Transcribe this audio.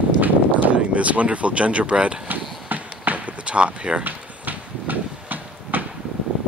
Including this wonderful gingerbread up at the top here.